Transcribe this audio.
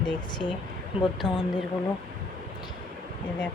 দেখছি বৌদ্ধ মন্দিরগুলো।